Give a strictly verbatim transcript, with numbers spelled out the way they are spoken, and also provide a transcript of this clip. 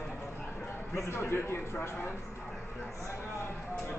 Let's go Dookie and Trash Man.